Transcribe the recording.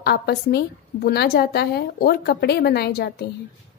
आपस में बुना जाता है और कपड़े बनाए जाते हैं।